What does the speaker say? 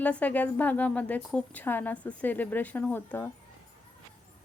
सगळ्याच भागामध्ये खूप छान असं सेलिब्रेशन होतं.